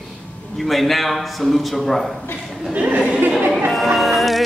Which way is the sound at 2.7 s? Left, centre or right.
Right.